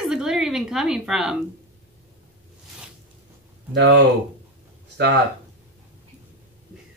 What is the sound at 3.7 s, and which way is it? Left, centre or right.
Speech, right.